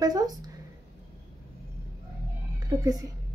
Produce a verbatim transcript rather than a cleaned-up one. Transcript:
Pesos. Creo que sí.